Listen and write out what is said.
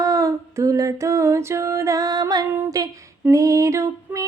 తులతో చూదామంటే నీ రుక్మిణి.